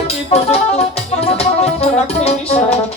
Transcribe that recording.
এই পর্যন্ত নিজ হাতে খানা খাইনি স্বামী।